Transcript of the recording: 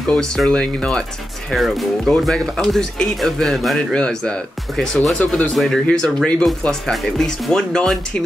Gold Sterling, not terrible. Gold Mega. Oh, there's 8 of them. I didn't realize that. Okay, so let's open those later. Here's a Rainbow Plus pack. At least one non-Team